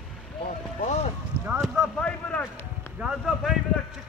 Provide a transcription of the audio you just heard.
Bas bas. Gazla pay bırak. Gazla pay bırak. Çık.